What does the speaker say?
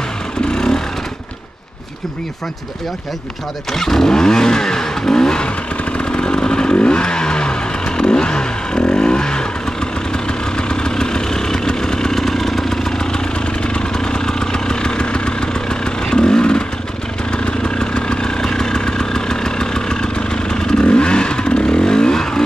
If you can bring your front to the, yeah, okay, you can try that one.